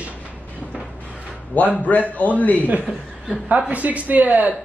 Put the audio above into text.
One breath only. Happy 60th!